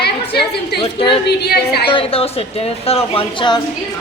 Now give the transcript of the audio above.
ট্রেনের তারও পাঞ্চার।